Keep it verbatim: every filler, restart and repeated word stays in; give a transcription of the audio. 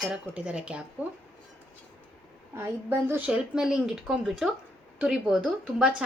ಥರ ಕೊಟ್ಟಿದ್ದಾರೆ ಕ್ಯಾಪು. ಇದು ಬಂದು ಶೆಲ್ಫ್ ಮೇಲೆ ಹಿಂಗೆ ಇಟ್ಕೊಂಡ್ಬಿಟ್ಟು ತುರಿಬೋದು, ತುಂಬ.